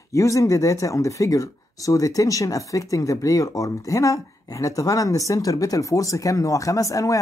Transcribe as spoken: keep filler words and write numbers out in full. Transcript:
Using the data on the figure, so the tension affecting the player arm. هنا إحنا اتفقنا ان ال centripetal force كام نوع؟ خمس أنواع.